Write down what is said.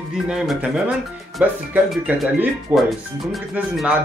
دي نايمة تماما، بس الكلب كتقليب كويس. انت ممكن تنزل معاه.